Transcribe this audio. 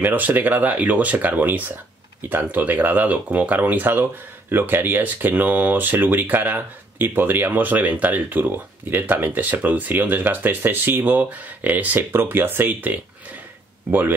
Primero se degrada y luego se carboniza. Y tanto degradado como carbonizado lo que haría es que no se lubricara y podríamos reventar el turbo directamente. Se produciría un desgaste excesivo, ese propio aceite volvería.